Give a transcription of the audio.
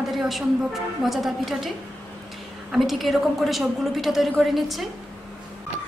আমাদের এই অসম্ভব মজাদার পিঠাটি। আমি ঠিক এরকম করে সবগুলো পিঠা তৈরি করে নিচ্ছি।